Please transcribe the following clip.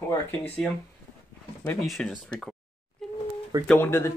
Where can you see him? Maybe you should just record. We're going to the